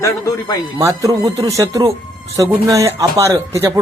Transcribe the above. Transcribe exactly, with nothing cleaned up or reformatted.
दोरी पाहिजे. मातृ गुत्रु शत्रू सगुण हे अपार, त्याच्या पुढे.